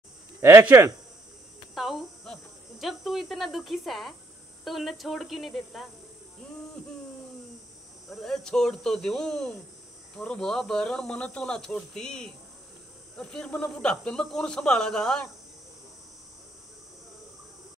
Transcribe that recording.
Action. ताऊ, जब तू इतना दुखी सै, तो उन्हें छोड़ क्यों नहीं देता? अरे छोड़ तो दूं, पर वा बैरण मन्ने तो ना छोड़ती। और फिर मन्ने बुढ़ापे में कौन संभालेगा?